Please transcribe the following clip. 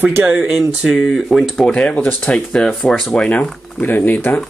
If we go into Winterboard here, we'll just take the 4S away now. We don't need that.